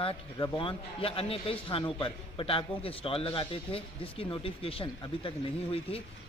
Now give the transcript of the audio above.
रबौन या अन्य कई स्थानों पर पटाखों के स्टॉल लगाते थे, जिसकी नोटिफिकेशन अभी तक नहीं हुई थी।